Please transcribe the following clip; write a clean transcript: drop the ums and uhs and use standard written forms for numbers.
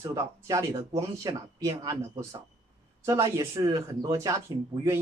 受到家里的光线呢变暗了不少。这呢也是很多家庭不愿意。